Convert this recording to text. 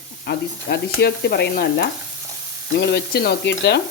അതിശയോക്തി പറയുന്നതല്ല, നിങ്ങൾ വെച്ച് നോക്കിയിട്ട്.